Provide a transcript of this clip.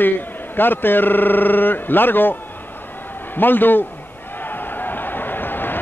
Carter, largo. Moldu.